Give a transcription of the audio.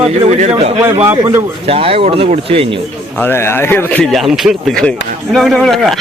ചായ കൊടുന്ന് കുടിച്ചു കഴിഞ്ഞു. അതെ, ഞാൻ നിർത്തിക്കണ്.